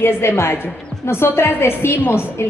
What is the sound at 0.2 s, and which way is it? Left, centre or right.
A woman's voice, left.